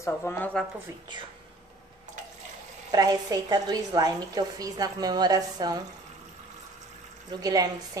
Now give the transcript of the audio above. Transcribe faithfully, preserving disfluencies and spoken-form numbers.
Só vamos lá pro vídeo. Pra receita do slime que eu fiz na comemoração do Guilherme de cem.